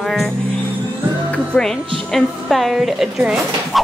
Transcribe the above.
Our Grinch inspired drink.